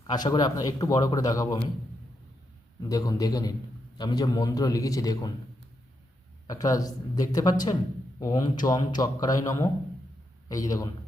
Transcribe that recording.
আশা করি আপনার একটু বড় করে দেখাবো আমি। দেখুন, দেখে নিন আমি যে মন্ত্র লিখেছি, দেখুন একটা দেখতে পাচ্ছেন, ওং চং চক্রায় নমঃ। এই যে দেখুন।